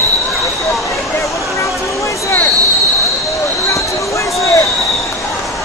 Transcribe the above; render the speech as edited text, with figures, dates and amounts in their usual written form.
Right there, whip around to the wizard. Whip around to the wizard.